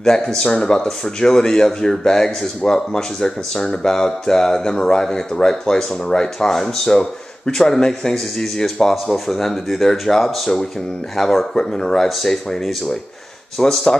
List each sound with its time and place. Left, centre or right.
0.0 s speech: centre
8.9 s speech: centre